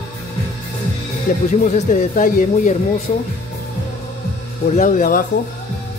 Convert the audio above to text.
Le pusimos este detalle muy hermoso por el lado de abajo.